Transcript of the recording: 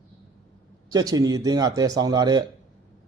ကြက်ခြေနီအသင်းကသယ်ဆောင်လာတဲ့